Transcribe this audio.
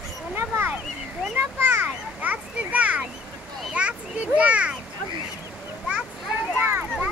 Gonna bite. Gonna bite. That's the dad. That's the dad. That's the dad.